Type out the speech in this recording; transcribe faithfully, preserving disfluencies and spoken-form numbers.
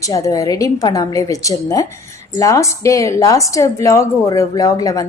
அதை ரெடீம் பண்ணாமலே வச்சுருந்தேன். Last day, last vlog, ஒரு vlogல வந்து.